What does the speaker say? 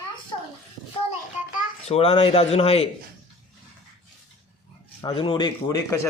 16, 16 आहेत आता. 16 नाहीत, अजून आहे. अजून उडेक उडेक कशा.